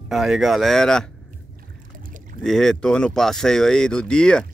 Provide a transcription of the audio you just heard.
Aí, galera, de retorno ao passeio aí do dia.